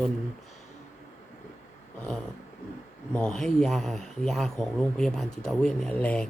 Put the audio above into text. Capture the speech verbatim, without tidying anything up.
น หมอให้ยายาของโรงพยาบาลจิตเวชเนี่ยแรง